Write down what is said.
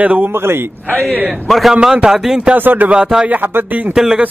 Wuu maqlayey. Marka maanta haddii intaasoo dhibaataa iyo xabaddii inta laga.